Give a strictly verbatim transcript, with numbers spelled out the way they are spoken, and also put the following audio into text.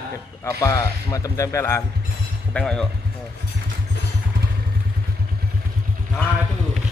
Apa semacam tempelan. Tengok yuk. Nah, itu.